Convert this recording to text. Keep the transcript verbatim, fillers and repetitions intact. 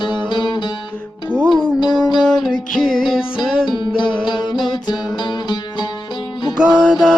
Kul mu var ki senden öte? Bu kadar.